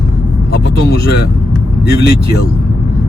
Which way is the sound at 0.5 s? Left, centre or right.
Left.